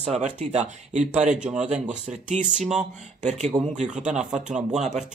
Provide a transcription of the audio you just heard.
La partita, il pareggio me lo tengo strettissimo, perché comunque il Crotone ha fatto una buona partita.